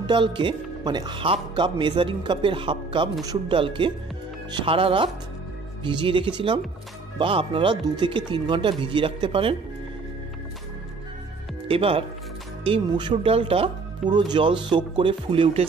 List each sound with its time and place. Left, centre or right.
0.0 s speech: centre
11.6 s speech: right